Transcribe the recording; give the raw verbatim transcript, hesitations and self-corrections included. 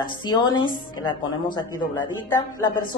Oraciones, que la ponemos aquí dobladita. La persona